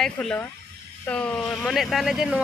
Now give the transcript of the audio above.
ᱠᱷᱩᱞᱟᱹᱣᱟ᱾ ᱛᱚ ᱢᱚᱱᱮᱭᱮᱫ ᱛᱟᱦᱮᱱᱞᱮ ᱡᱮ ᱱᱚᱣᱟ